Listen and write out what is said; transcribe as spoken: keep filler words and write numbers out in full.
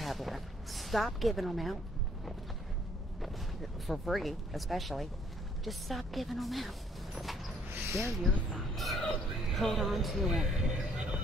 Have left. Stop giving them out. For free, especially. Just stop giving them out. They're your thoughts. Hold on to them.